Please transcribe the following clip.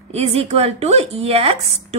Is equal to x2.